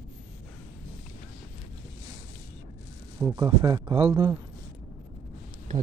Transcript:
O café caldo. Tá.